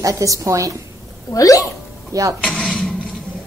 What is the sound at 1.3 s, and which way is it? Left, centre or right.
Speech, left.